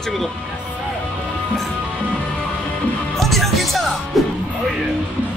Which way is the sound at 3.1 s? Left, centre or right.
Centre.